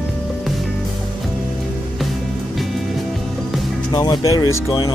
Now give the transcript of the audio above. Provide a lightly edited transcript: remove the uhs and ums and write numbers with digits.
Now my battery is going.